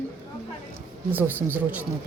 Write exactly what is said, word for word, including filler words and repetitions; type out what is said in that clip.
Не зовсім зручно.